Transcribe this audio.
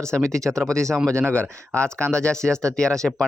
समिती छत्रपती संभाजीनगर. आज कांदा जास्तीत जास्त 1350.